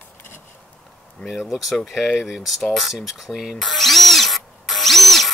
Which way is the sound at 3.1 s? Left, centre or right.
Centre.